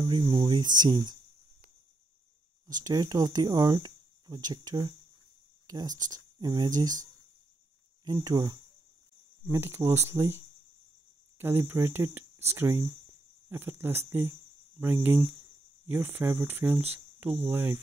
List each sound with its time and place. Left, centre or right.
0.0 s speech: centre
2.6 s speech: centre